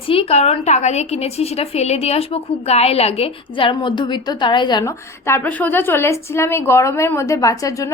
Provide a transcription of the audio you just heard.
কারণ টাকা দিয়ে কিনেছি, সেটা ফেলে দিয়ে আসবো খুব গায়ে লাগে, যারা মধ্যবিত্ত তারাই জানো। তারপর সোজা চলে এসেছিলাম এই গরমের মধ্যে বাচ্চার জন্য।